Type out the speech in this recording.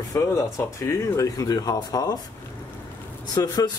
Prefer, that's up to you, or you can do half-half. So first